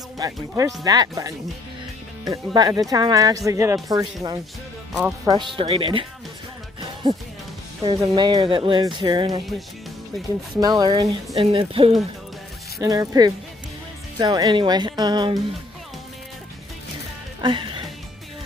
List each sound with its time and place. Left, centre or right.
0.2 s speech: centre
6.8 s music: centre
7.8 s speech: centre
10.6 s speech: centre
17.4 s music: centre